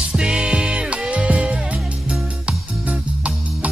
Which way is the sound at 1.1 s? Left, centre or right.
Right.